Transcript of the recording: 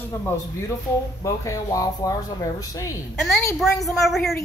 These are the most beautiful bouquet of wildflowers I've ever seen. And then he brings them over here to